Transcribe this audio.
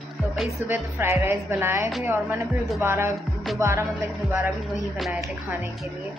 तो भाई सुबह तो फ्राइड राइस बनाए थे और मैंने फिर दोबारा मतलब दोबारा भी वही बनाए थे खाने के लिए।